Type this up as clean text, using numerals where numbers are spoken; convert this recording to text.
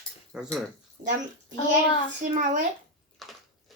Rozumiem. Dam pierwszy mały.